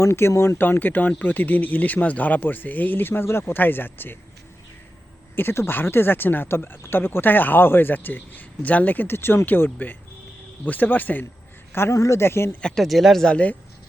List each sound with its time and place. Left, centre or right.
0.0 s speech: left
0.6 s speech: left
5.4 s a man's voice: left
11.9 s speech: left
12.6 s speech: centre
13.2 s speech: centre